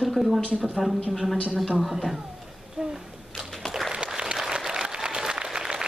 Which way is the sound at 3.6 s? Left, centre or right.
Left.